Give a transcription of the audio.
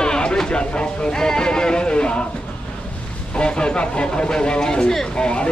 啊，欲食土土土尾拢有啊，土土佮土土尾我拢有，哦，啊。